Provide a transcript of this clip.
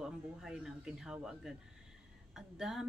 Ang buhay ng ginhawa agad. Ang dami.